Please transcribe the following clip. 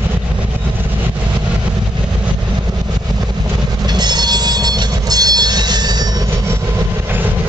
(no speech)